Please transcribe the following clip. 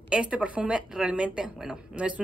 Este perfume realmente, bueno, no es